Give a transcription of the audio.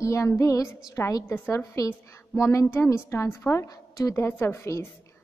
EM waves strike the surface, momentum is transferred to the surface.